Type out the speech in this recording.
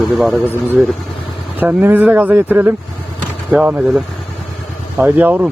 Şöyle bir ara gazımızı verip kendimizi de gaza getirelim. Devam edelim. Haydi yavrum.